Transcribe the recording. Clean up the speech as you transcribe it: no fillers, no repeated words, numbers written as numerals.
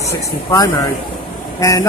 16 primary. And